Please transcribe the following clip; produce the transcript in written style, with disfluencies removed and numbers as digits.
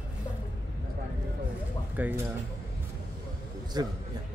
Cây rừng nhỉ.